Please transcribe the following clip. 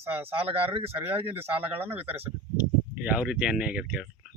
ಸಾಲಗಾರರಿಗೆ ಸರಿಯಾಗಿ ಇಲ್ಲಿ ಸಾಲಗಳನ್ನು ವಿತರಿಸಬೇಕು. ಯಾವ ರೀತಿ ಅನ್ಯಾಯ ಆಗ್ಯದ ಕೇಳಿ.